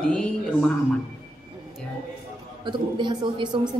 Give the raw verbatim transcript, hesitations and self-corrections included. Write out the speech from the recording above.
Di rumah aman. Ya. Untuk bukti hasil visum.